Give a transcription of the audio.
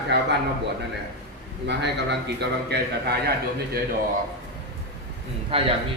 ชาวบ้านมาบวชนั่นแหละ มาให้กำลังจิตกำลังใจศรัทธาญาติโยมเฉยๆดอก ถ้าอยากมี